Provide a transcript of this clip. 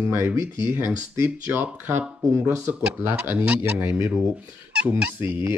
ใหม่วิถีแห่งสตีฟ จ็อบส์ครับ ปรุงรสสะกดรักอันนี้ยังไงไม่รู้ ชุมสี